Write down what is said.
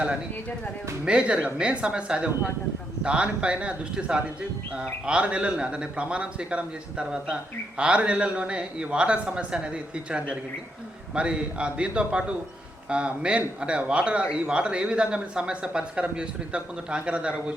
అని మేజర్గా మెయిన్ సమస్య అదే ఉంది. దానిపైన దృష్టి సారించి 6 నెలలని, అంటే నేను ప్రమాణం స్వీకారం చేసిన తర్వాత 6 నెలల్లోనే ఈ వాటర్ సమస్య అనేది తీర్చడం జరిగింది. మరి దీంతో పాటు మెయిన్ అంటే వాటర్, ఈ వాటర్ ఏ విధంగా మీరు సమస్య పరిష్కారం చేసారు? ఇంతకుముందు ట్యాంకర్ ద్వారా.